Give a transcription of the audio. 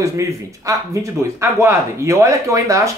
2020. Ah, 22. Aguardem. E olha que eu ainda acho